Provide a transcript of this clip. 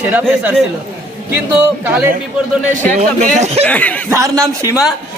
সেরা পেসার ছিল, কিন্তু কালের বিবর্তনে সে একটা মেয়ে যার নাম সীমা।